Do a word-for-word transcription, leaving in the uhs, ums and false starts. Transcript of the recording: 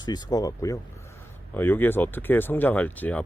수 있을 것 같고요. 어, 여기에서 어떻게 성장할지.